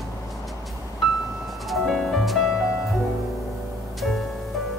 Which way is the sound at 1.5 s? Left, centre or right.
Centre.